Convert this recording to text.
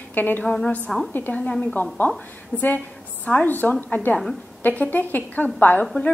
কেনেধৰণৰ চাওঁ, তেতিয়াহ'লে আমি গম পাওঁ যে ছাৰ জন এডাম তেখেতে শিক্ষাক বায়'পলাৰ।